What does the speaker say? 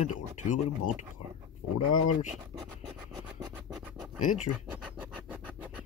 Or 2 in a multiplier. $4. Entry.